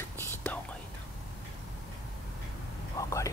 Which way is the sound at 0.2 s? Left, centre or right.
Centre.